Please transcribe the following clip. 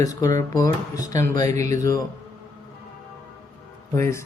Press করার পর stand by রিলিজও হয়েছে।